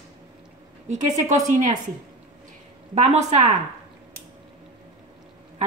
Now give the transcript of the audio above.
Y que se cocine así. Vamos a